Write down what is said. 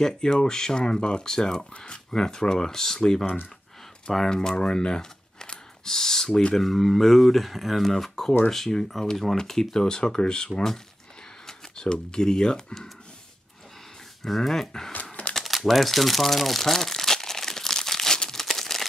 Get your shine box out. We're going to throw a sleeve on Bayern while we're in the sleeving mood. And of course, you always want to keep those hookers warm. So giddy up. All right. Last and final pack.